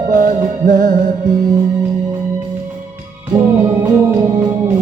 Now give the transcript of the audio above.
Balik natin. Ooh.